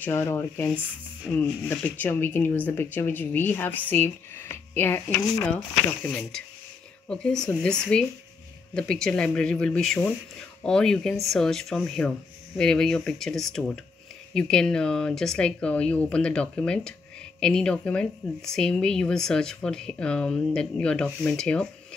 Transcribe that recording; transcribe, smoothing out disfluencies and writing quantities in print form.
Or can the picture, we can use the picture which we have saved in the document. Okay, so this way the picture library will be shown, or you can search from here wherever your picture is stored. You can just like you open the document, any document, same way you will search for that your document here.